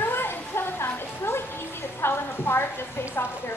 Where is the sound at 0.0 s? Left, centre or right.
Left.